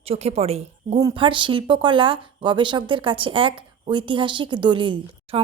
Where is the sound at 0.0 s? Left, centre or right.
Right.